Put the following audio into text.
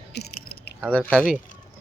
আদর খাবি?